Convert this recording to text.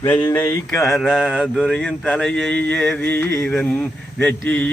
வெள்ளைக்காரா துரையின் தலையை வீரன் வெட்டி.